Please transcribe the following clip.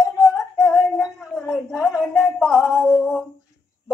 रतन धन पाओ।